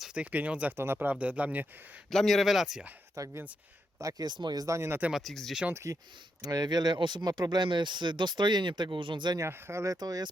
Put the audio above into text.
W tych pieniądzach to naprawdę dla mnie rewelacja. Tak więc takie jest moje zdanie na temat X10. Wiele osób ma problemy z dostrojeniem tego urządzenia, ale to jest